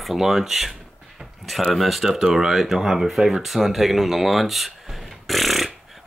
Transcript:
For lunch. It's kind of messed up though, right? Don't have your favorite son taking him to lunch.